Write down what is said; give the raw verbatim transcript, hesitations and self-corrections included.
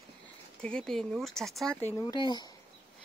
Тэгээ би энэ үр цацаад энэ үрийн.